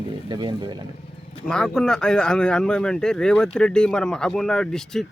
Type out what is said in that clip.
70-80 వేలు. మాకున్న అనుభవం అంటే రేవంత్ రెడ్డి మన మహబూబ్నగర్ డిస్టిక్.